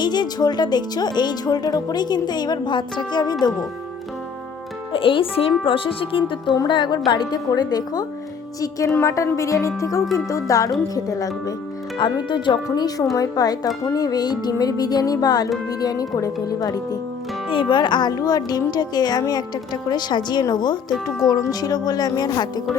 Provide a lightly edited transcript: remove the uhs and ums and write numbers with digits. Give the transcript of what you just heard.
এই যে ঝোলটা দেখছো, এই ঝোলটার ওপরেই কিন্তু এইবার ভাতটাকে আমি দেবো। তো এই সেম প্রসেসে কিন্তু তোমরা একবার বাড়িতে করে দেখো, চিকেন মাটন বিরিয়ানির থেকেও কিন্তু দারুণ খেতে লাগবে। আমি তো যখনই সময় পাই তখনই এই ডিমের বিরিয়ানি বা আলুর বিরিয়ানি করে ফেলি বাড়িতে। এবার আলু আর ডিমটাকে আমি একটা একটা করে সাজিয়ে নেবো। তো একটু গরম ছিল বলে আমি আর হাতে করে